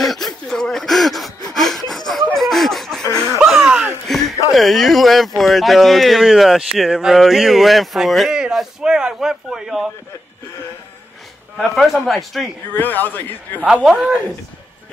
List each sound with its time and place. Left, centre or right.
0.0 s gasp: centre
2.3 s a sound: centre
3.1 s music: left
3.3 s a sound: centre
4.1 s a sound: centre
5.4 s speech: centre
11.5 s speech: centre
12.7 s a man's voice: left
13.8 s a man's voice: centre